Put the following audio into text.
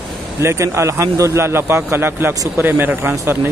लेकिन अल्हम्दुलिल्लाह अल्लाह पाक का लाख लाख शुक्र है मेरा ट्रांसफ़र नहीं।